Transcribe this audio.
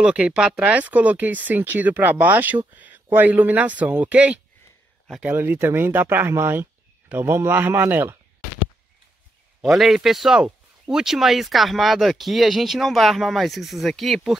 Coloquei para trás, coloquei sentido para baixo com a iluminação, ok? Aquela ali também dá para armar, hein? Então vamos lá armar nela. Olha aí, pessoal. Última isca armada aqui. A gente não vai armar mais iscas aqui, porque